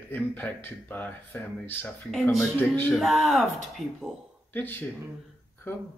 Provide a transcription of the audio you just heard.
Impacted by families suffering from And she addiction. loved people. Did she? Cool.